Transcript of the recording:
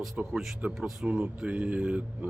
Просто хочете просунути.